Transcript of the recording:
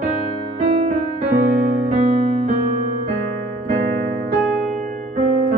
(no speech)